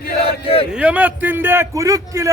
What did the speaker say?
നിയമത്തിന്റെ കുരുക്കിലാക്കി.